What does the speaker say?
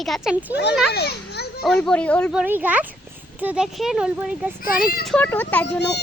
গাছ আমি চিনি না, ওলবড়ি গাছ। তো দেখেন ওলবড়ি গাছটা অনেক ছোট, তার জন্য।